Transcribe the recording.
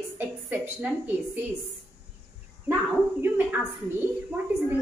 Exceptional cases. Now you may ask me, what is